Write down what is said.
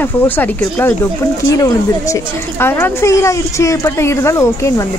Force அடிக்கிறதுக்குள்ள அது டொப்புன்னு கீழே விழுந்துருச்சு. அதனால் அது ஃபெயில் ஆயிடுச்சு. பட் இருந்தாலும் ஓகேன்னு வந்து.